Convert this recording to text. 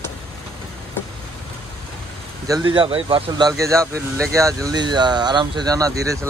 जल्दी जा भाई, पार्सल डाल के जा, फिर लेके आ जल्दी, आराम से जाना, धीरे चला।